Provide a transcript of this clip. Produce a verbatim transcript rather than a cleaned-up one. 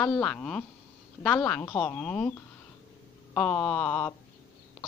านหลัง ด้านหลังของ เอ่อ